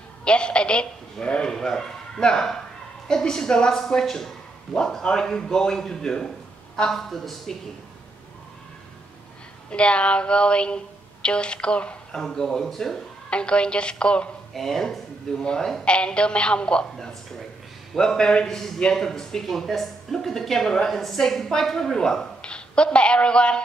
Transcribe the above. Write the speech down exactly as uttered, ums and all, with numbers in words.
Yes, I did. Very well. Now, and this is the last question. What are you going to do after the speaking? They are going to school. I'm going to I'm going to school and do my... and do my homework. That's correct. Well, Perry, this is the end of the speaking test. Look at the camera and say goodbye to everyone. Goodbye, everyone.